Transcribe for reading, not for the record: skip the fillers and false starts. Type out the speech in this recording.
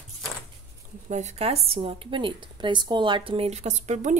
Vai ficar assim, ó, que bonito. Pra escolar também ele fica super bonito.